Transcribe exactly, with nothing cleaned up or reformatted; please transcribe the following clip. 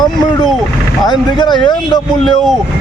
అమ్ముడు, ఆయన దగ్గర ఏం డబ్బులు లేవు.